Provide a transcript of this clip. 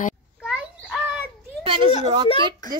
Guys, One is rocket. This